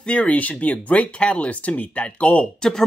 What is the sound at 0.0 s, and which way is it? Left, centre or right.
Speech, left.